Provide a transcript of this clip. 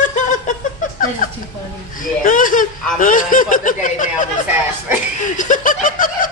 That is too funny. Yeah, I'm done for the day now, Miss Ashley.